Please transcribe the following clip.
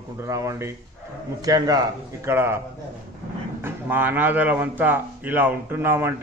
అనుకుంటున్నామండి. ముఖ్యంగా ఇక్కడ మా అనాథలమంతా ఇలా ఉంటున్నామంటే.